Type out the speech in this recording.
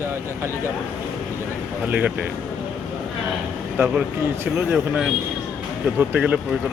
কালীঘাট। কালীঘাটে। তারপর কি ছিল যে ওখানে কেউ ধরতে গেলে পবিত্র।